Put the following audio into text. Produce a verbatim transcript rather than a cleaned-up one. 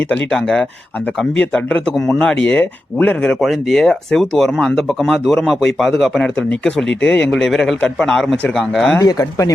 தள்ளிட்டாங்க. அந்த கம்பியை தட்டுறதுக்கு முன்னாடியே உள்ள இருக்கிற குழந்தைய செவுத்து ஓரமா அந்த பக்கமா தூரமா போய் பாதுகாப்பான இடத்துல நிக்க சொல்லிட்டு எங்களுடைய வீரர்கள் கட் பண்ண ஆரம்பிச்சிருக்காங்க. கம்பியை கட் பண்ணி.